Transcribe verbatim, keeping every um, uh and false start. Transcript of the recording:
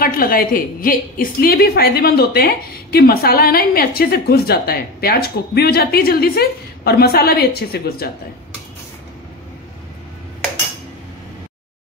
Cut लगाए थे, ये इसलिए भी फायदेमंद होते हैं कि मसाला है ना इनमें अच्छे से घुस जाता है, प्याज कुक भी हो जाती है जल्दी से और मसाला भी अच्छे से घुस जाता है।